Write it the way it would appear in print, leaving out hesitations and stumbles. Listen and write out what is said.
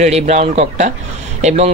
Ready brown ককটা। এবং